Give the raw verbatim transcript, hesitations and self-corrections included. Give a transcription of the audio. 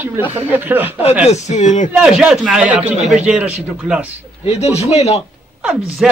ولا تخربيق. هذا السير. لا جات معايا، عرفتي كيفاش دايرة c'est de classe. إذا جميلة. بزاف.